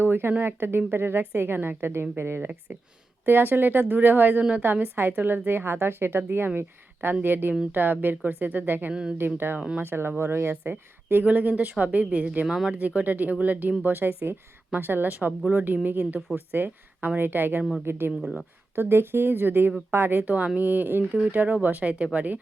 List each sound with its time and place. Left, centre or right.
0.0 s a woman's voice: right
8.9 s speech: centre
9.1 s a woman's voice: right
9.6 s speech: right
9.8 s a woman's voice: right
10.5 s a woman's voice: right
12.5 s speech: centre
12.7 s a woman's voice: right
20.2 s a woman's voice: right